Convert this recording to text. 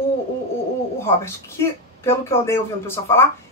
O Robert, que, pelo que eu andei ouvindo o pessoal falar,